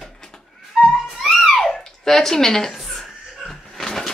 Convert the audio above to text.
30 minutes.